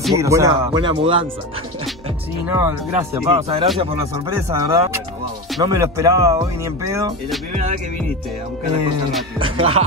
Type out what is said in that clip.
Sí, o sea, buena mudanza. Sí, no, gracias, pa, o sea, gracias por la sorpresa, ¿verdad? Bueno, vamos. No me lo esperaba hoy ni en pedo. Es la primera vez que viniste a buscar las cosas rápido.